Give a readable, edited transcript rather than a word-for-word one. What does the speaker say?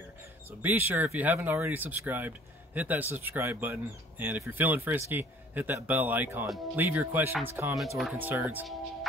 So be sure, if you haven't already subscribed, hit that subscribe button, and if you're feeling frisky, hit that bell icon. Leave your questions, comments, or concerns.